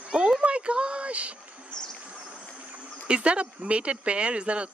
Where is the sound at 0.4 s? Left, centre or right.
Right.